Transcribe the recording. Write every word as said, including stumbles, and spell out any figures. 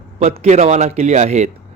पथके रवाना केली आहेत.